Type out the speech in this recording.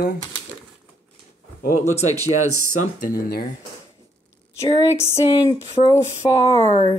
Oh, it looks like she has something in there. Jurickson Profar.